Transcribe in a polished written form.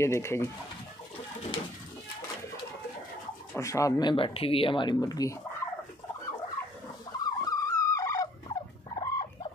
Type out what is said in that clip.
ये देखें जी, और साथ में बैठी हुई है हमारी मुर्गी।